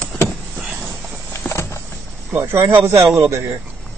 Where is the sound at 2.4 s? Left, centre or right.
Right.